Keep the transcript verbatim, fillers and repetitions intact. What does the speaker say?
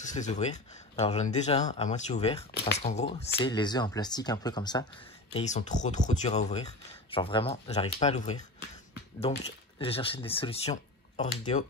Tous les ouvrir. Alors j'en ai déjà un à moitié ouvert parce qu'en gros c'est les œufs en plastique un peu comme ça et ils sont trop trop durs à ouvrir. Genre vraiment j'arrive pas à l'ouvrir. Donc j'ai cherché des solutions hors vidéo.